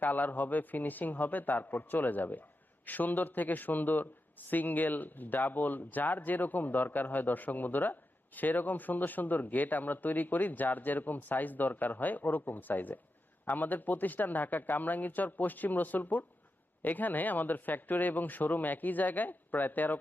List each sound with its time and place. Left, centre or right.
0.0 s a man's voice: left